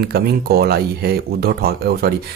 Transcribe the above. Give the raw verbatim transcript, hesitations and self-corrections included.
Incoming call आई है Uddhav Thackeray sorry.